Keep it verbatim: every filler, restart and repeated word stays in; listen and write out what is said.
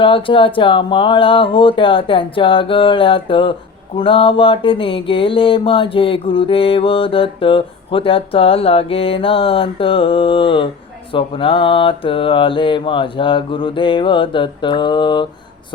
रुद्राक्षाच्या माळा होत्या त्यांच्या गळ्यात. कुणा वाटेने गेले माझे गुरुदेव दत्त, होत्याचा लागेना अंत. स्वप्नात आले माझ्या गुरुदेव दत्त.